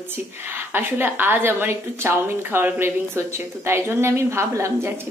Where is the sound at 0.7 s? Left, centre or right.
Right.